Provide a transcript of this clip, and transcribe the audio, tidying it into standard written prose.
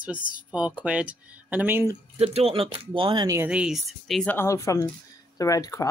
Was £4. And I mean, they don't look worn, any of these. These are all from the Red Cross.